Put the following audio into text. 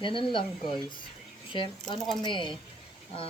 Ganun lang, guys. Siyempre, ano kami eh,